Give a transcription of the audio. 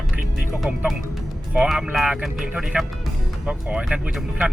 คลิปนี้ก็คงต้องขออำลากันเพียงเท่านี้ครับ ก็ขอให้ท่านผู้ชมทุกท่าน